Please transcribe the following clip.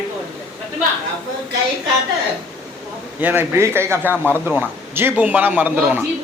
ஏன்னா இப்படி கை காமிச்சா மறந்துடுவேனா, ஜி பூம்பானா மறந்துடுவேனா.